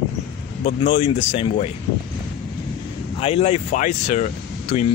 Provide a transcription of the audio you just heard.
But not in the same way. I like Pfizer to